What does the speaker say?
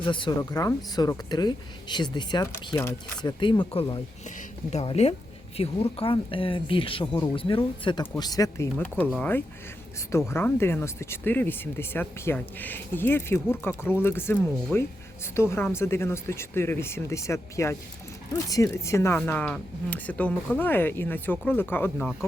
За 40 грам 43,65. Святий Миколай. Далі фігурка більшого розміру, це також Святий Миколай, 100 грам 94,85. Є фігурка кролик зимовий, 100 грам за 94,85. Ну, ціна на Святого Миколая і на цього кролика однакова.